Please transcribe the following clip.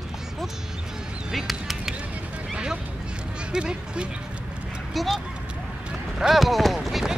Up. Brick. Allez, hop. Qui, Brick, qui. Tubo. Bravo. Qui, Brick.